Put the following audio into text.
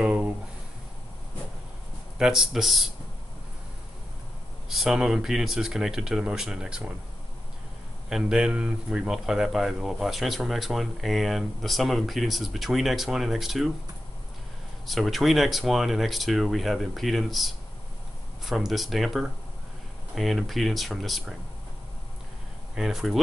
That's the sum of impedances connected to the motion in x1. And then we multiply that by the Laplace transform of x1 and the sum of impedances between x1 and x2. So between x1 and x2, we have impedance from this damper and impedance from this spring. And if we look